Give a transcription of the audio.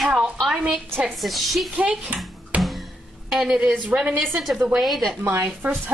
How I make Texas sheet cake, and it is reminiscent of the way that my first